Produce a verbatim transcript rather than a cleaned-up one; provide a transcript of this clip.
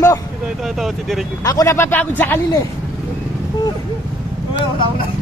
Mo. Ito, ito, ito, si Direk. Ako napapagod sa kanila eh.